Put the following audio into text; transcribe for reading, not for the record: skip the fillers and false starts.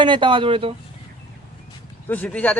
નહીં તમારા જોડે તો. તું સીધી સાથે.